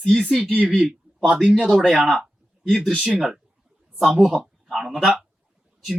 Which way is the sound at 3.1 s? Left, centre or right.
Centre.